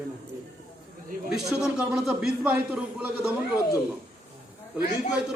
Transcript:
বিশোধন করবেন হচ্ছে বীজবাহিত রোগগুলোকে দমন করার জন্য। তাহলে বীজবাহিত।